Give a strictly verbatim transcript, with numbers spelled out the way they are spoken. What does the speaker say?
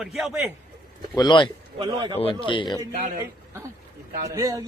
เขี้ยวไป วันลอย วันลอยครับ โอเคครับ เดี๋ยว